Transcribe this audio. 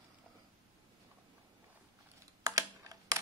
(no speech)